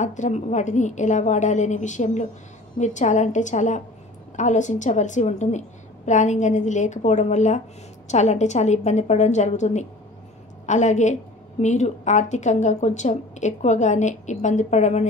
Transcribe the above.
మాత్రం వాటిని ఎలా వాడాలి అనే విషయంలో మీరు చాలా అంటే చాలా ఆలోచించవలసి ఉంటుంది. ప్లానింగ్ అనేది లేకపోవడం వల్ల చాలా అంటే చాలా ఇబ్బంది పడడం జరుగుతుంది. అలాగే మీరు ఆర్థికంగా కొంచెం ఎక్కువగానే ఇబ్బంది పడడం.